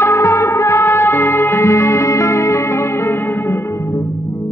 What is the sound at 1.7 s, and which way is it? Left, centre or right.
Music, left.